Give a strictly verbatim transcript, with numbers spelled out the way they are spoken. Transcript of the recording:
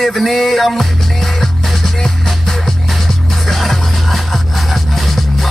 Living it, I'm living it.